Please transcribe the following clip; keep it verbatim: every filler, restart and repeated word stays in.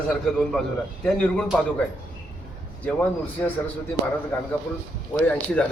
सारखं दोन बाजूला त्या निर्गुण पादुका आहेत. जेव्हा नृसिंह सरस्वती महाराज गाणगापूर वय ऐंशी झालं.